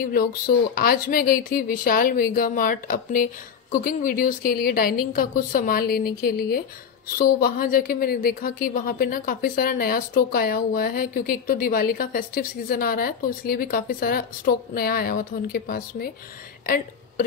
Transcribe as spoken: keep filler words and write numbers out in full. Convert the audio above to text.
Vlog. सो आज मैं गई थी विशाल मेगा मार्ट अपने कुकिंग वीडियोस के लिए, डाइनिंग का कुछ सामान लेने के लिए। सो, वहाँ जाके मैंने देखा कि वहाँ पे ना काफ़ी सारा नया स्टॉक आया हुआ है, क्योंकि एक तो दिवाली का फेस्टिव सीज़न आ रहा है तो इसलिए भी काफ़ी सारा स्टॉक नया आया हुआ था उनके पास में। एंड।